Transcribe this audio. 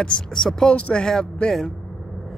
That's supposed to have been.